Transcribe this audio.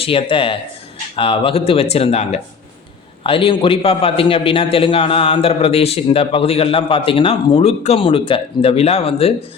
விஷயத்தை வகுத்து வச்சுருந்தாங்க. அதுலேயும் குறிப்பாக பார்த்தீங்க அப்படின்னா தெலுங்கானா, ஆந்திர பிரதேஷ் இந்த பகுதிகளெலாம் பார்த்தீங்கன்னா முழுக்க முழுக்க இந்த விழா வந்து